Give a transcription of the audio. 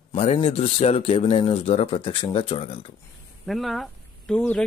మరిన్ని దృశ్యాలు KB9 news ద్వారా ప్రత్యక్షంగా చూడగలరు. నిన్న 2.